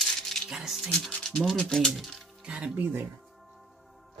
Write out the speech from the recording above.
You got to stay motivated. Got to be there.